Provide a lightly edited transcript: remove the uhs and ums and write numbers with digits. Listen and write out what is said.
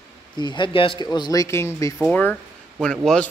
The head gasket was leaking before when it was